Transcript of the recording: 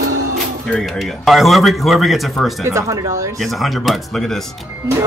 Here you go, here you go. All right, whoever gets it first, then, gets $100. Gets $100. Look at this. No.